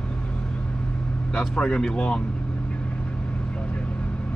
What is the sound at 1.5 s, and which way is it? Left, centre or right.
Speech, centre.